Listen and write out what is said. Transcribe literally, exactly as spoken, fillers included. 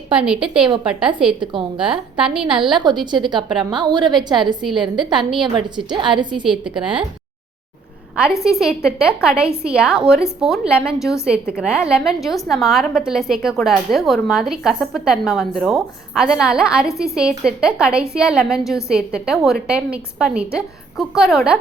பண்ணிவிட்டு தேவைப்பட்டால் சேர்த்துக்கோங்க. தண்ணி நல்லா கொதிச்சதுக்கப்புறமா ஊற வச்ச அரிசியிலேருந்து தண்ணியை வடிச்சிட்டு அரிசி சேர்த்துக்கிறேன். அரிசி சேர்த்துட்டு கடைசியாக ஒரு spoon lemon juice சேர்த்துக்கிறேன். லெமன் ஜூஸ் நம்ம ஆரம்பத்தில் சேர்க்கக்கூடாது, ஒரு மாதிரி கசப்புத்தன்மை வந்துடும். அதனால் அரிசி சேர்த்துட்டு கடைசியாக லெமன் ஜூஸ் சேர்த்துட்டு ஒரு டைம் மிக்ஸ் பண்ணிவிட்டு குக்கரோட